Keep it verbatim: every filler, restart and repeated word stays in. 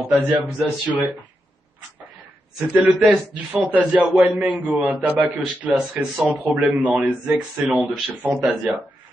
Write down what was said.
Fantasia vous assurez. C'était le test du Fantasia Wild Mango, un tabac que je classerai sans problème dans les excellents de chez Fantasia.